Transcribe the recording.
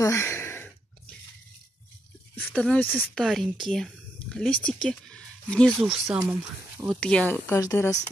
Становятся старенькие листики внизу в самом. Вот я каждый раз.